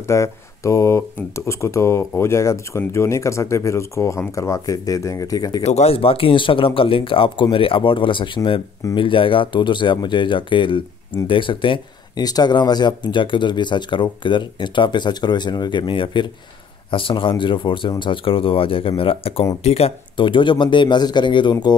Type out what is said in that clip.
है तो उसको तो हो जाएगा, जिसको जो नहीं कर सकते फिर उसको हम करवा के दे देंगे, ठीक है। तो गाइस बाकी इंस्टाग्राम का लिंक आपको मेरे अबाउट वाला सेक्शन में मिल जाएगा, तो उधर से आप मुझे जाके देख सकते हैं। इंस्टाग्राम वैसे आप जाके उधर भी सर्च करो, किधर इंस्टा पे सर्च करो एसएन गेमिंग या फिर हसन खान 047 सर्च करो तो आ जाएगा मेरा अकाउंट, ठीक है। तो जो जो बंदे मैसेज करेंगे तो उनको।